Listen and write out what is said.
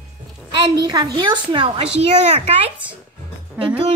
En die gaat heel snel. Als je hier naar kijkt, ik doe